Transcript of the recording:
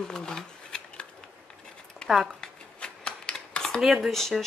Буду. Так, следующее,